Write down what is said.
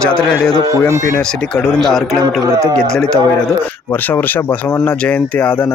ಜಾತ್ರೆ ನಡೆಯೋದು Kuvempu university, ಕಡೂರಿಂದ 6 kilometre ಬರುತ್ತೆ. ಗೆದ್ದಲಹಳ್ಳಿ ತವ ಇರೋದು. ವರ್ಷ ವರ್ಷ ಬಸವಣ್ಣ ಜಯಂತಿ ಆದ.